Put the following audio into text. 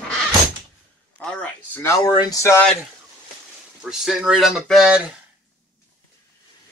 All right, so now we're inside. We're sitting right on the bed.